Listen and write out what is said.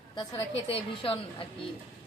তাছাড়া খেতে ভীষণ আর কি।